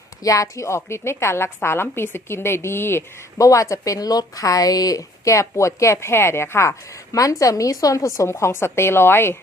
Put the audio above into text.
ยาที่ออกฤทธิ์ในการรักษา lumpy skin ได้ดีบ่ว่าจะเป็นลดไข้แก้ปวดแก้แพ้เนี่ยค่ะ มันจะมีส่วนผสมของสเตียรอยด์